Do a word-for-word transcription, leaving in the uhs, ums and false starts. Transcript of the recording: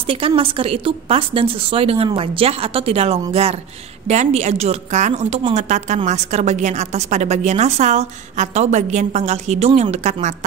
Pastikan masker itu pas dan sesuai dengan wajah atau tidak longgar. Dan dianjurkan untuk mengetatkan masker bagian atas pada bagian nasal atau bagian pangkal hidung yang dekat mata.